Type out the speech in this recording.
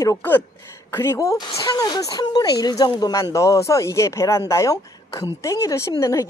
끝. 그리고 창흙을 3분의 1 정도만 넣어서 이게 베란다용 금땡이를 심는 흙.